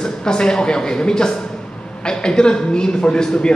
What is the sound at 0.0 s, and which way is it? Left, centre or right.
A man's voice, centre.